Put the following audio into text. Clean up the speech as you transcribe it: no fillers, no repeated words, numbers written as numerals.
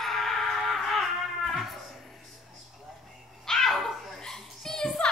Ow!